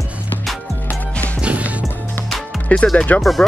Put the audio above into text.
He said that jumper broke.